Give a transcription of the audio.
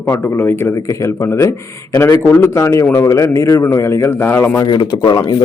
கட்டுப்பாட்டுக்குள்ள வைக்கிறதுக்கு ஹெல்ப் பண்ணுது. எனவே கொள்ளு தானிய உணவுகளை நீரிழிவு நோயாளிகள் தாராளமாக எடுத்துக்கொள்ளலாம். இந்த